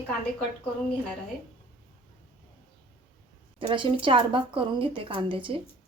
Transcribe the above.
कांदे कट करून घेणार आहे. तर असे मी 4 भाग करून घेते कांद्याचे.